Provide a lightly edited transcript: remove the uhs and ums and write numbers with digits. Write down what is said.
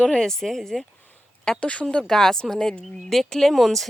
হয়েছে, এই যে এত সুন্দর গাছ, মানে দেখলে মন।